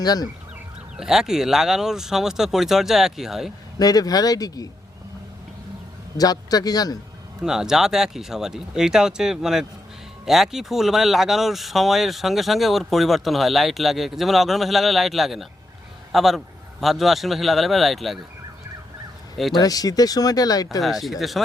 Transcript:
জানেন? একই লাগানোর সমস্ত পরিচর্যা একই হয়। না, এটা ভ্যারাইটি কি, জাতটা কি জানেন? না, জাত একই সবারই। এইটা হচ্ছে মানে একই ফুল, মানে লাগানোর সময়ের সঙ্গে সঙ্গে ওর পরিবর্তন হয়, লাইট লাগে। যেমন অগ্রহণ মাসে লাগালে লাইট লাগে না, আবার ভাদ্র আশ্বিন মাসে লাগালে লাইট লাগে। এইটা মানে শীতের সময়টা লাইটটা বেশি লাগে। হ্যাঁ, শীতের সময়।